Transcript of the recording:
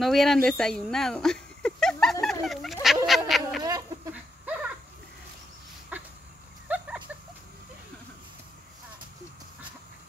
No hubieran desayunado. No desayuné.